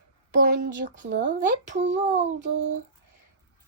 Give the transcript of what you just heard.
Boncuklu ve pullu oldu.